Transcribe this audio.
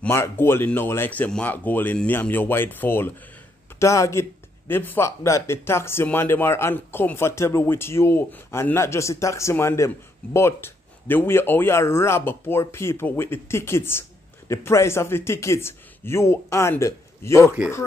Mark Golding now, like say Mark Golding, name your white fowl. Target the fact that the taxi man them are uncomfortable with you, and not just the taxi man them, but the way how you rob poor people with the tickets, the price of the tickets, you and your Okay.